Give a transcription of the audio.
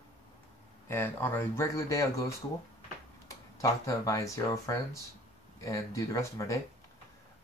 And on a regular day, I'll go to school, talk to my zero friends, and do the rest of my day.